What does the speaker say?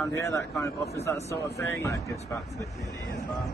Here that kind of offers that sort of thing. It gives back to the community as well.